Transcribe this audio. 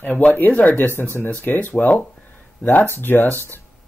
And what is our distance in this case? Well, that's just